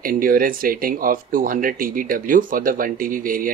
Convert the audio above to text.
Endurance rating of 200 TBW for the 1 TB variant.